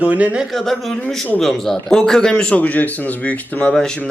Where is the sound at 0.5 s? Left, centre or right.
Centre; by 3.7 s left.